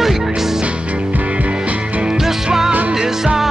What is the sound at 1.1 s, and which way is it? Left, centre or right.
Music, right.